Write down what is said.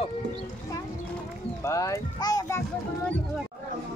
Bye.